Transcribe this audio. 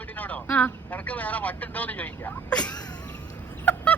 ആ. നിനക്ക് വേറെ വട്ടുണ്ടോന്ന് ചോദിക്കാം.